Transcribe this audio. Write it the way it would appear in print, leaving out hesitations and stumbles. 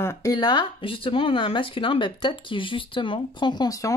Et là, justement, on a un masculin, peut-être qui justement prend conscience.